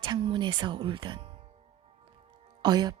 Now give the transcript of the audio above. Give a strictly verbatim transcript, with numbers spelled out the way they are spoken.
창문에서 울던 어여쁜.